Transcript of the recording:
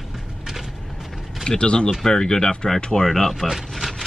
It doesn't look very good after I tore it up, but.